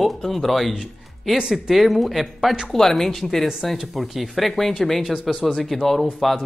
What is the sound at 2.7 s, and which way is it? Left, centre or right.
Speech, centre.